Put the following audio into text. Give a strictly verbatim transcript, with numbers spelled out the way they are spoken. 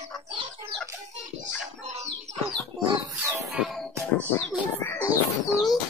This is, this is.